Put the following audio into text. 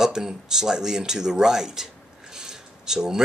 Up and slightly into the right. So remember.